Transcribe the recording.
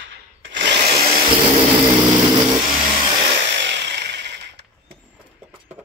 (no speech)